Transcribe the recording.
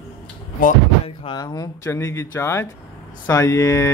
और मैं खा रहा हूँ चने की चाट। ये।